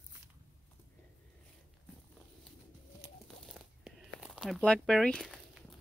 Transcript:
My blackberry.